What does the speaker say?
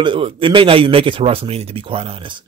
It may not even make it to WrestleMania, to be quite honest.